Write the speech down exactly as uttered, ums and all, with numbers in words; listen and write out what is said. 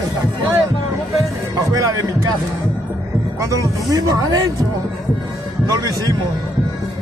Afuera de mi casa. Cuando lo tuvimos adentro, no lo hicimos.